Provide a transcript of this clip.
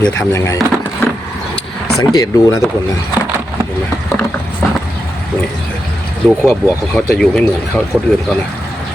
จะทำยังไง สังเกตดูนะทุกคนนะ เห็นไหม นี่ ดูขั้วบวกของเขาจะอยู่ไม่เหมือนเขาคนอื่นเขานะ